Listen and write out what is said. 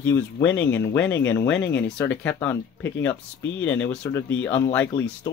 He was winning and winning and winning, and he sort of kept on picking up speed, and it was sort of the unlikely story.